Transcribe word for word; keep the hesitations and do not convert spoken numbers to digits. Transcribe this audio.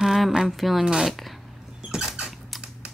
Time I'm feeling like